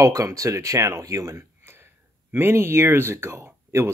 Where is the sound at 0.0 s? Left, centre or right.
Right.